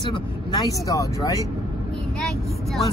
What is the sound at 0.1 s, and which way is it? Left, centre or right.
Speech, centre.